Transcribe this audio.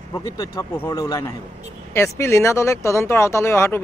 প্ৰকৃত তথ্য পোহৰলৈ ওলাই নাহিব। SP Leena দলেক তদন্তৰ আওতালৈ অহাটো।